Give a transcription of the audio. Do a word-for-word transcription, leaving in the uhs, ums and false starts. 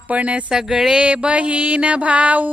आपण सगळे बहीण भाऊ.